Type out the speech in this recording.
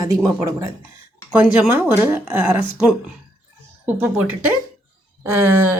அதிகமாக போடக்கூடாது. கொஞ்சமாக ஒரு அரை ஸ்பூன் உப்பு போட்டுட்டு.